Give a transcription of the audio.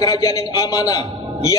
Kerajaan yang amanah.